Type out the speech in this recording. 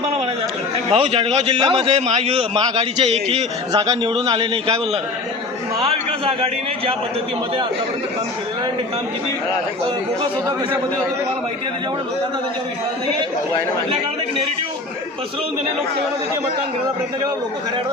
मला म्हणायचं आहे. भाऊ, जळगाव जिल्ह्यामध्ये महाआघाडीचे एकही जागा निवडून आले नाही, काय बोलणार? महाविकास आघाडीने ज्या पद्धतीमध्ये आतापर्यंत काम केलेलं आहे, ते काम किती बोगस होतं, कशा पद्धतीने होतं तुम्हाला माहिती आहे. त्याच्यामुळे लोकांचा त्यांच्यावर विश्वास नाही आहे. आपल्या काळात एक नेरेटिव्ह पसरवून त्याने लोकसभेमध्ये जे मतदान घेण्याचा प्रयत्न केला, लोक खऱ्या.